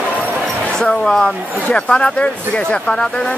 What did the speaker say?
So, did you have fun out there? Did you guys have fun out there then?